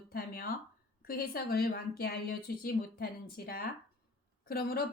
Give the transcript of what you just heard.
못하며 그 해석을 왕께 알려주지 못하는지라. 그러므로.